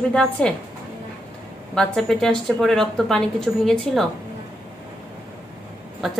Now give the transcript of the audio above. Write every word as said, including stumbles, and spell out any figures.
অসুবিধা আছে? বাচ্চা পেটে আসছে পরে রক্ত পানি কিছু ভেঙেছিল? বাচ্চা।